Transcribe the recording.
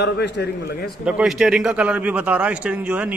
रुपए स्टीयरिंग में लगे इसके। देखो स्टीयरिंग का कलर भी बता रहा है, स्टीयरिंग जो है।